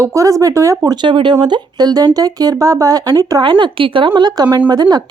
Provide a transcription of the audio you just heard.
लवकरच भेटूया पुढच्या व्हिडिओमध्ये. Till then take care, bye bye. आणि ट्राय नक्की करा, मला कमेंटमध्ये नक्की.